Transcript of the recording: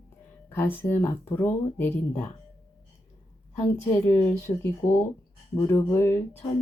가슴 앞으로 내린다. 상체를 숙이고 무릎을